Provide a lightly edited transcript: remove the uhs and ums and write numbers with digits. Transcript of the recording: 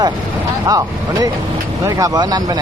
อ้าววันนี้เลยขับว่านันไปไหน